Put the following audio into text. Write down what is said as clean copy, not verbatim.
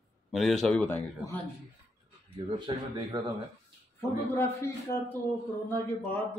Manager साहब ही बताएंगे शायद। हाँ जी। ये वेबसाइट में देख रहा था मैं। फोटोग्राफी का तो कोरोना के बाद।